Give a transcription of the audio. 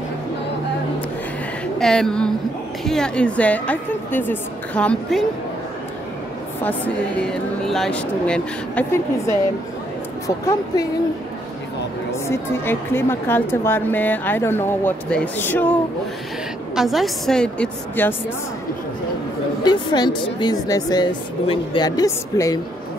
Here is a, I think this is camping Facility. I think it's for camping. City a Klima kalte Warme. I don't know what they show. As I said, it's just different businesses doing their display.